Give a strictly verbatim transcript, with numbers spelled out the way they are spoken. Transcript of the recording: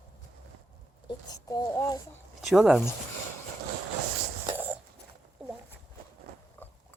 İşte. İçiyorlar mı? Evet.